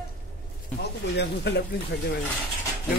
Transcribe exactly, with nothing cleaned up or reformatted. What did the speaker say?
Left नहीं फेंक दे मैंने।